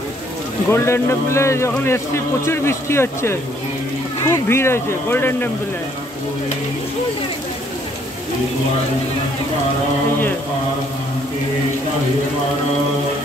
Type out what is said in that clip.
Golden টেম্পলে যখন এসছি প্রচুর বৃষ্টি হচ্ছে, খুব ভিড় হয়েছে গোল্ডেন টেম্পলে। এই যে।